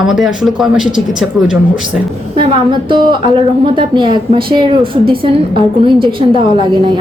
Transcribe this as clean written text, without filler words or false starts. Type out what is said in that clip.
আমাদের আসলে কয় মাসের চিকিৎসা প্রয়োজন হচ্ছে? ম্যাম, আমার তো আল্লাহর রহমতে আপনি 1 মাসের ওষুধ দিয়েছেন, আর কোনো ইনজেকশন দেওয়া লাগে নাই।